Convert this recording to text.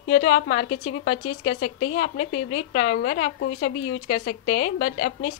या तो आप मार्केट से भी परचेज कर सकते हैं। अपने फेवरेट प्राइमर आप कोई सा भी यूज कर सकते हैं, बट अपने।